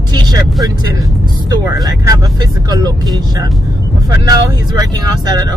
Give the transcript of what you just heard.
t-shirt printing store, like have a physical location. But for now, he's working outside of the